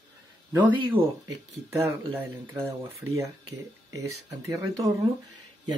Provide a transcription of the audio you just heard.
No digo quitar la de la entrada de agua fría, que es antirretorno, y